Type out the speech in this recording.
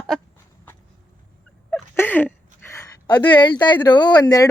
ಅದು ಹೇಳ್ತಾ ಇದ್ರು ಒಂದೆರಡು.